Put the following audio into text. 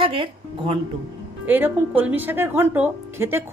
শাকের ঘন্ট। এইরকম কলমি শাকের ঘন্ট খেতে।